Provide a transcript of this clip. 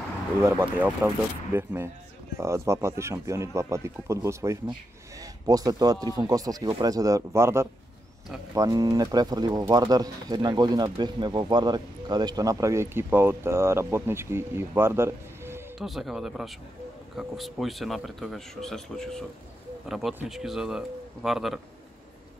Довербата ја оправдав, бевме два пати шампиони, два пати купот го освоивме. После тоа Трифун Костовски го презеде Вардар, па не префрли во Вардар. Една година бевме во Вардар, каде што направи екипа од Работнички и Вардар. Тоа сакав да те прашам, каков спој се направи тогаш, што се случи со Работнички за да Вардар?